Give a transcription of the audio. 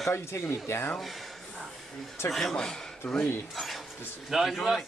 I thought you were taking me down. Took him like 3. No, he lost.